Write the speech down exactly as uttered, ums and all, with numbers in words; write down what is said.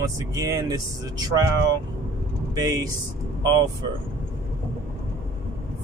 Once again, this is a trial-based offer.